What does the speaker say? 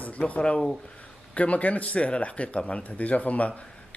الأخرى، وما كانتش سهلة الحقيقة، معناتها déjà فما.